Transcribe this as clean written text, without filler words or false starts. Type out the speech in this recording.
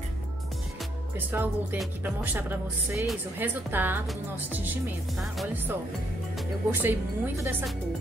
Pessoal, voltei aqui para mostrar para vocês o resultado do nosso tingimento, tá? Olha só, eu gostei muito dessa cor.